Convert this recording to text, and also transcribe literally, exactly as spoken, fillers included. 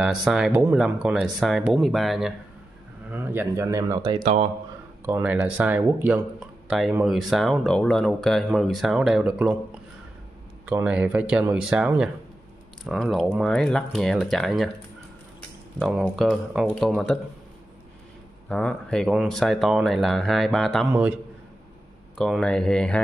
Size bốn mươi lăm, con này size bốn mươi ba nha. Đó, dành cho anh em nào tay to. Con này là size quốc dân, tay mười sáu đổ lên ok, mười sáu đeo được luôn. Con này thì phải trên mười sáu nha. Đó, lộ máy lắc nhẹ là chạy nha. Đồng hồ cơ automatic. Đó, thì con size to này là hai ba tám mươi, con này thì hai.